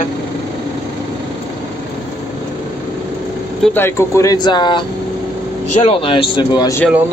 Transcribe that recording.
Tutaj kukurydza zielona jeszcze była, zielona.